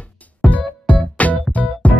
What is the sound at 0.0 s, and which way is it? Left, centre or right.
Music, left.